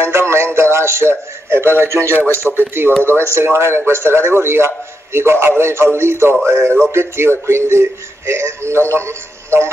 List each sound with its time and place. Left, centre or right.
0.0 s a sound: right
0.6 s a man's voice: right
2.4 s speech: centre
3.0 s a man's voice: right